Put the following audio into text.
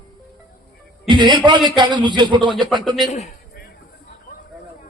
ఇది rail project Congress ముసుగేసుకుంటాం అని చెప్పి అంటున్నాను నేను.